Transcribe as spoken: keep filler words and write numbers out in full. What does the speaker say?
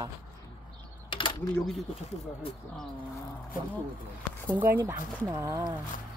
문이 여기도 있고 저쪽도 하나 있고. 어. 양쪽으로 들어가. 공간이 많구나.